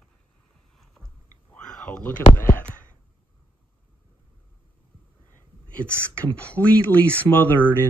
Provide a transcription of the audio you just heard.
Wow, look at that. It's completely smothered